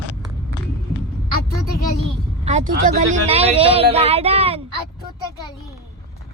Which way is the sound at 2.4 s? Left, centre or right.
Right.